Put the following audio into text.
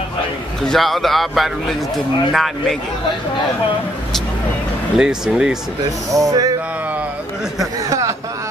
Cause y'all other iBattle niggas did not make it. Listen, listen. Oh, nah.